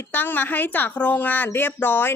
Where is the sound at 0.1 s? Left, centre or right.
Left.